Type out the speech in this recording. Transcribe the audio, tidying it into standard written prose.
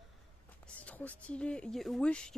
C'est trop stylé. Wesh,